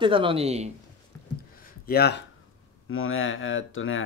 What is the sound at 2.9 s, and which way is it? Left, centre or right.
Speech, left.